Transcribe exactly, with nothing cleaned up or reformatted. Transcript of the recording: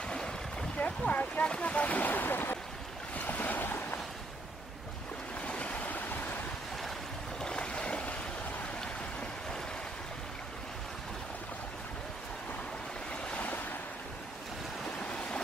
Ciepła, jak na ważyć to ciepła.